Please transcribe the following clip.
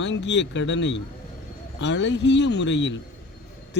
வாங்கிய கடனை அழகிய முறையில்.